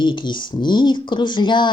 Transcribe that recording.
Світлий сніг кружляє.